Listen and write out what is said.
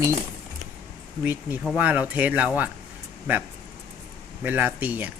นี้ วิทนี้เพราะว่าเรา test แล้วอะ แบบ เวลาตีอะ